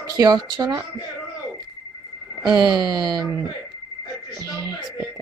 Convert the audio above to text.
Chiocciola. Aspetta.